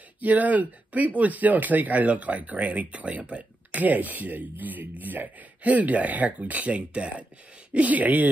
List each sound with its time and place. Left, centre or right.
0.2 s speech: right